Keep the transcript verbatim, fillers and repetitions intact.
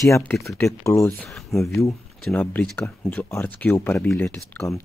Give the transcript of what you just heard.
ये आप देख सकते हैं close view Chenab bridge का, जो आर्च के ऊपर अभी लेटेस्ट काम।